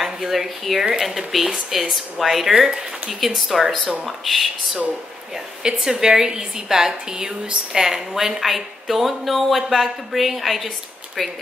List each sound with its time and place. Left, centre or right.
0.0 s speech: centre
5.6 s a woman's voice: centre